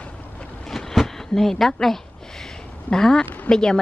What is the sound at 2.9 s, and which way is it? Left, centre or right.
Speech, centre.